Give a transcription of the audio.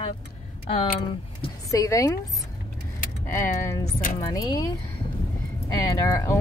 Savings and some money and our